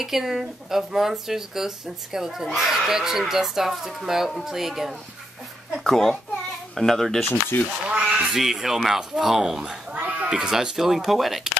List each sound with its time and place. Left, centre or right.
0.0 s a child's voice: centre
5.9 s a child's voice: centre
7.5 s speech: left
7.9 s a sound: centre
8.3 s speech: centre
9.9 s a sound: right
10.3 s speech: centre